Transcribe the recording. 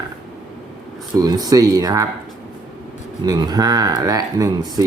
04 นะครับ 15 และ 14